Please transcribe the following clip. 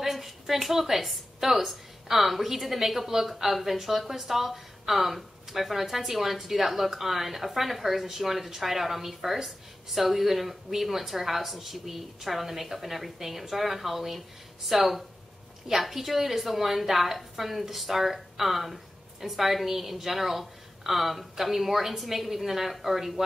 Ventriloquist, those, where he did the makeup look of a ventriloquist doll. My friend Hortensia wanted to do that look on a friend of hers, and she wanted to try it out on me first. So we even went to her house, and we tried on the makeup and everything. It was right around Halloween. So yeah, Peterlude is the one that from the start inspired me in general, got me more into makeup even than I already was.